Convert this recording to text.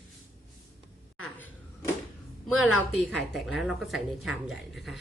เมื่อเราตีไข่แตกแล้วเราก็ใส่ในชามใหญ่นะคะ